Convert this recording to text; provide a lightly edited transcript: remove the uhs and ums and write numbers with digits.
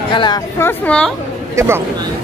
Voilà, franchement, c'est bon.